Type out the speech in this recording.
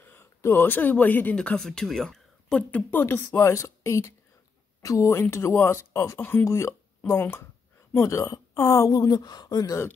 The everybody hid in the cafeteria, but the butterflies ate through into the walls of a hungry long mother. Ah, will not.